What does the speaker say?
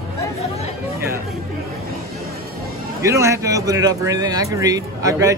Yeah. You don't have to open it up or anything. I can read. I graduated.